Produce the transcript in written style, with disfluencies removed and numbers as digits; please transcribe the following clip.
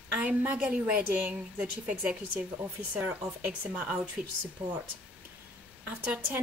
I'm Magali Redding, the Chief Executive Officer of Eczema Outreach Support. After 10